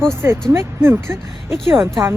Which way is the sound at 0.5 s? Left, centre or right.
Right.